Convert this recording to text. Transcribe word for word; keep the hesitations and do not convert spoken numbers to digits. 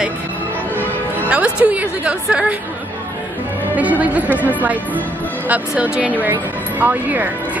Like, that was two years ago, sir. They should leave the Christmas lights up till January all year.